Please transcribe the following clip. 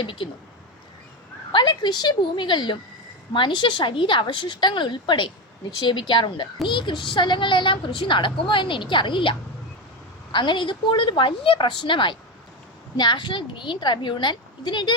നിക്ഷേപിക്കുന്നു. പല കൃഷിഭൂമികളിലും മനുഷ്യ ശരീര അവശിഷ്ടങ്ങൾ ഉൾപ്പെടെ നിക്ഷേപിക്കാറുണ്ട്. ഇനി ഈ കൃഷി സ്ഥലങ്ങളിലെല്ലാം കൃഷി നടക്കുമോ എന്ന് എനിക്കറിയില്ല. അങ്ങനെ ഇതിപ്പോൾ ഒരു വലിയ പ്രശ്നമായി. National green tribunal ഇതിനെതിരെ.